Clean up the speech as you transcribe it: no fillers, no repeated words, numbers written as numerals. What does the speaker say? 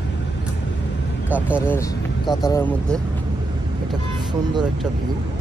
কাতারের মধ্যে এটা খুব সুন্দর একটা ভিউ।